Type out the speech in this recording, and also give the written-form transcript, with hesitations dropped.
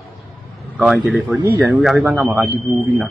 Kan li telefonn li, li dir nou li avek bann kamarad, li pou vinn.